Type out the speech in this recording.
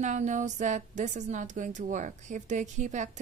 Now knows that this is not going to work. If they keep acting